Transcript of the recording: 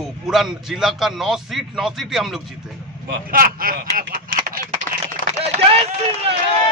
पूरा जिला का 9 सीट ही हम लोग जीते।